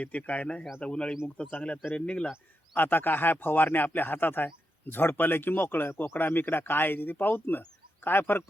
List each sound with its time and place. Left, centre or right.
0.0 s speech: left
2.7 s speech: left